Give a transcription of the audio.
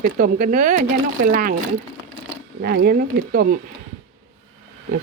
ไปต้มกันเด้อยายนกไปล้างกัน ล้างยายนกไปต้ม